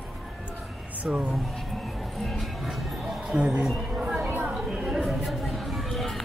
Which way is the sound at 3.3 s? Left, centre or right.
Centre.